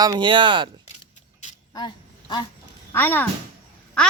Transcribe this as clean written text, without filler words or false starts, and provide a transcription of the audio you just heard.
Come here. আয় আয় আয় না।